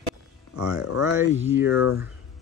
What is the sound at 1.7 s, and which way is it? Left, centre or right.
Speech, left.